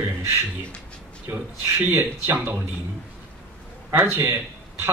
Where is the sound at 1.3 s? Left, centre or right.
Right.